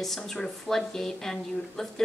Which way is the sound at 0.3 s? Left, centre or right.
Centre.